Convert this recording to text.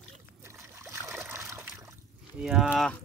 Iya.